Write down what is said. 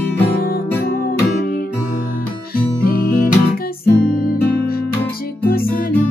बाहों में हाँ, तेरी कसम तुझको सनम।